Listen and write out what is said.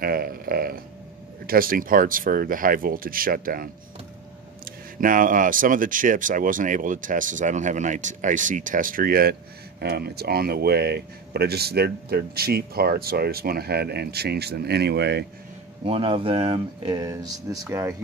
Testing parts for the high voltage shutdown. Now, some of the chips I wasn't able to test as I don't have an IC tester yet. It's on the way, but they're cheap parts, so I just went ahead and changed them anyway. One of them is this guy.